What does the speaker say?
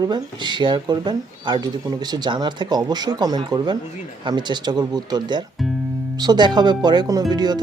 করবেন, শেয়ার করবেন, আর যদি কোনো কিছু জানার থাকে অবশ্যই কমেন্ট করবেন, আমি চেষ্টা করব উত্তর দেওয়ার। সো দেখা হবে পরে কোনো ভিডিওতে।